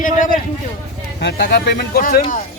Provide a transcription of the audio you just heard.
হ্যাঁ, টাকা পেমেন্ট করছেন?